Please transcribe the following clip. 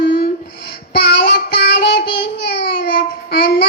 Palakkad Thrissur.